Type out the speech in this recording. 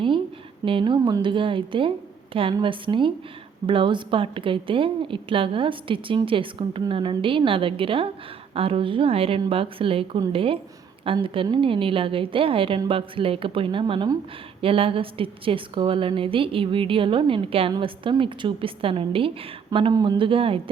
నేను ముందుగా అయితే క్యాన్వాస్ని బ్లౌజ్ పార్ట్కి అయితే ఇట్లాగా స్టిచ్చింగ్ చేసుకుంటున్నానండి. నా దగ్గర ఆ రోజు ఐరన్ బాక్స్ లేకుండే, అందుకని నేను ఇలాగైతే ఐరన్ బాక్స్ లేకపోయినా మనం ఎలాగ స్టిచ్ చేసుకోవాలనేది ఈ వీడియోలో నేను క్యాన్వాస్తో మీకు చూపిస్తానండి. మనం ముందుగా అయితే.